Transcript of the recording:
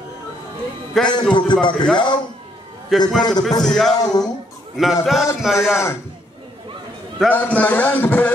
Kento ke baka yawu, ke kwenda pesa yawu na tata na yandi. Tata na yandi mpe